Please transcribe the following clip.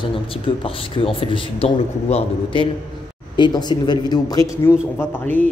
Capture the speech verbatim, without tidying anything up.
Un petit peu parce que en fait je suis dans le couloir de l'hôtel. Et dans cette nouvelle vidéo Break News, on va parler.